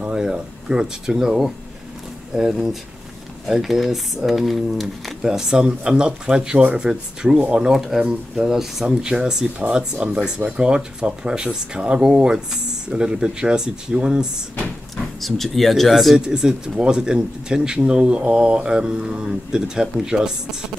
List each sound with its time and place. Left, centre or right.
0.1 s a sound: centre
2.5 s speech: centre
5.2 s speech: centre
7.3 s speech: right
7.8 s speech: centre
15.1 s speech: centre
16.2 s speech: centre